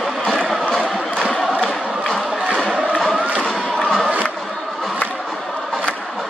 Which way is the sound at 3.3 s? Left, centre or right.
Centre.